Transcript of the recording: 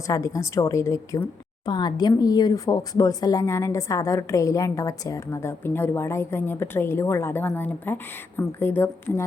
അധികം സ്റ്റോർ ചെയ്ത് വെക്കും. അപ്പോൾ ആദ്യം ഈ ഒരു ഫോക്സ് ബോൾസ് എല്ലാം ഞാൻ എന്റെ സാധാ ഒരു ട്രെയിലാണ് വച്ചേർന്നത്. പിന്നെ ഒരുപാടായി കഴിഞ്ഞപ്പോൾ ട്രെയിൽ കൊള്ളാതെ വന്നതിനിപ്പോൾ നമുക്കിത് ഞാൻ.